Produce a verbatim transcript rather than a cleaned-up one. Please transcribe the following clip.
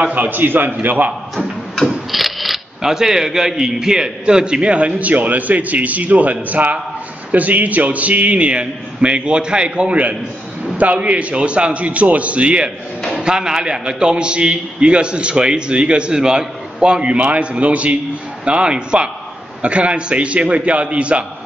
要考计算题的话，然后这里有个影片，这个影片很久了，所以解析度很差。这是一九七一年美国太空人到月球上去做实验，他拿两个东西，一个是锤子，一个是什么？忘羽毛还是什么东西，然后让你放，啊，看看谁先会掉到地上。